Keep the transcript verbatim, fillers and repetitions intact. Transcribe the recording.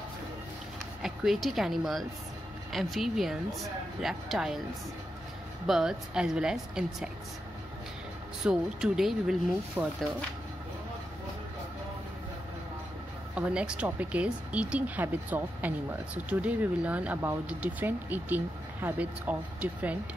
aquatic animals, amphibians, reptiles, birds as well as insects. So today we will move further. Our next topic is eating habits of animals. So today we will learn about the different eating habits of different